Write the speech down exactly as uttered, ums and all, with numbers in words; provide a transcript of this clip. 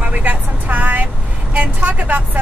While we got some time and talk about some.